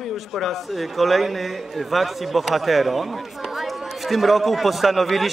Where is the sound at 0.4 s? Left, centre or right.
Centre.